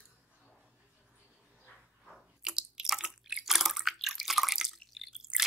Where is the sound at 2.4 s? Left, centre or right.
Centre.